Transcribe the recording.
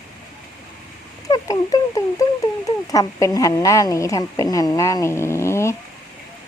ตึงตึงตึงตึงตึงตึงทำเป็นหันหน้าหนีทำเป็นหันหน้าหนี